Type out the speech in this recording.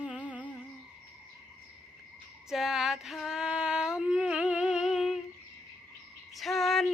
จะทำฉัน